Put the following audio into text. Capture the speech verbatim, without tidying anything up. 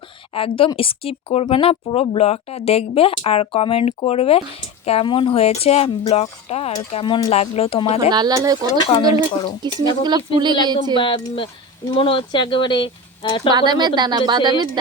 একদম স্কিপ করবে না, পুরো ব্লগটা দেখবে আর কমেন্ট করবে কেমন হয়েছে ব্লগটা আর কেমন লাগলো তোমাদের। লাল লাল হয়ে কত সুন্দর কমেন্ট করো। কিশমিশগুলো ফুলে গিয়েছে, মনে হচ্ছে একেবারে বাদামের দানা, বাদামের।